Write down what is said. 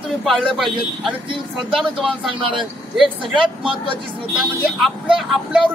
तुम्ही पाळले पाहिजेत आणि तीन श्रद्धा मी तुम्हाला सांगणार आहे. एक सगळ्यात महत्वाची श्रद्धा म्हणजे आपलं आपल्यावर.